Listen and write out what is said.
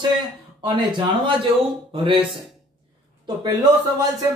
છે અને જાણવા જેવું રહેશે. તો પહેલો સવાલ છે.